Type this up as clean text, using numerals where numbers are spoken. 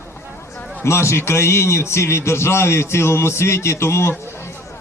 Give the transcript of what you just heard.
В нашій країні, в цілій державі, в цілому світі. Тому